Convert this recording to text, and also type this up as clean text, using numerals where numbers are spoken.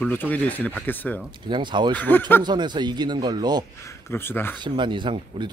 둘로 쪼개져 있으니 받겠어요. 그냥 4월 15일 총선에서 이기는 걸로. 그럽시다. 10만 이상 우리.